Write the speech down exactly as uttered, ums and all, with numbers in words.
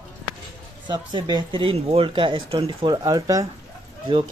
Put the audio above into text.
सबसे बेहतरीन वर्ल्ड का S twenty four ultra जो कि।